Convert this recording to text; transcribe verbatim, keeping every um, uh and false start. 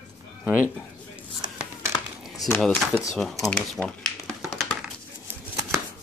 Right? Let's see how this fits on this one.